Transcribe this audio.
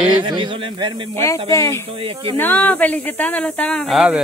Se me hizo la enferma y muerta, No, felicitándolo estaban. Ah,